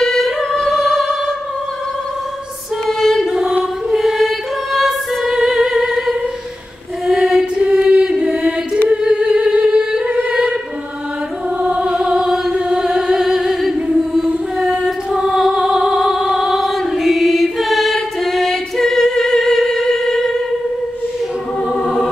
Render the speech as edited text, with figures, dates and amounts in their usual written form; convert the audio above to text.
C'est nos pieds glacés et une dure parole nous ton liberté.